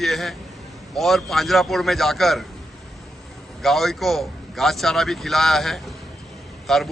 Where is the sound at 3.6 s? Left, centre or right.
Centre.